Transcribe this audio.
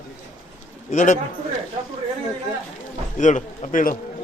ಇದೋಡು, ಇದೋಡು ಅಪ್ಪ, ಇಡು.